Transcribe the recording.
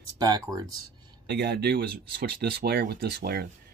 It's backwards. All you gotta do is switch this wire with this wire.